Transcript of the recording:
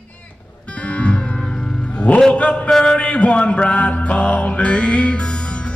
Woke up early one bright fall day.